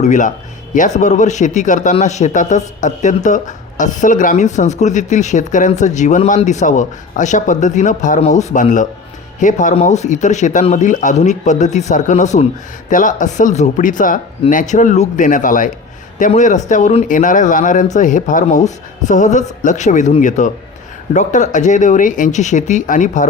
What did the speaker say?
सोडविला. याचबरोबर शेती करताना शेतातच अत्यंत अस्सल ग्रामीण संस्कृतीतील शेतकऱ्यांचं जीवनमान दिसावं अशा पद्धतीनं फार्म हाऊस बांधलं. हे फार्म हाऊस इतर शेतांमधील आधुनिक पद्धतीसारखं नसून त्याला अस्सल झोपडीचा नॅचरल लुक देण्यात आला आहे. त्यामुळे रस्त्यावरून येणाऱ्या जाणाऱ्यांचं हे फार्म हाऊस सहजच लक्ष वेधून घेतं. डॉक्टर अजय देवरे यांची शेती आणि फार्म.